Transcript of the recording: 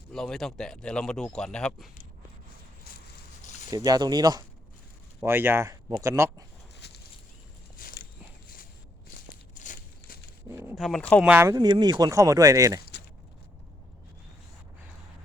เราไม่ต้องแตะเดี๋ยวเรามาดูก่อนนะครับ เก็บยาตรงนี้เนาะ ปล่อยยาหมวกกันน็อก ถ้ามันเข้ามามันก็มีคนเข้ามาด้วยเองเนี่ย